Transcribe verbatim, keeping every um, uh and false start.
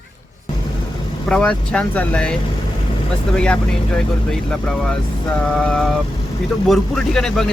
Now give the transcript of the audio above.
प्रवास छान चाललाय, मस्तपैकी आपण एन्जॉय करतो इथला प्रवास. अं, इथं भरपूर ठिकाण आहेत बघण्यासारखी.